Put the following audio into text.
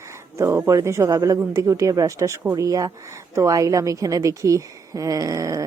তো পরের দিন সকালবেলা ঘুম থেকে উঠিয়া ব্রাশ টাশ করিয়া তো আইলাম এখানে দেখি।